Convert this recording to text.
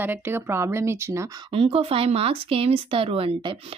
కరెక్ట్గా ప్రాబ్లం ఇచ్చినా ఇంకో 5 మార్క్స్కి ఏమి ఇస్తారు అంటే.